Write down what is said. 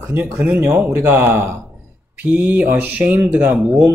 그는요, 우리가 be ashamed가 무엇